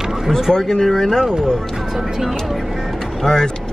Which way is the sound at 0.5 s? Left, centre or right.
Centre.